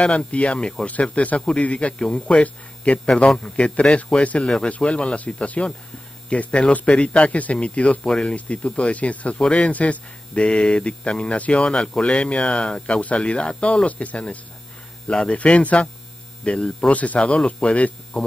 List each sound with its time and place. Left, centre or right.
0.0 s speech: centre